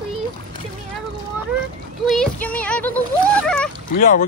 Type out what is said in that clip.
Please get me out of the water. Please get me out of the water. We are. We're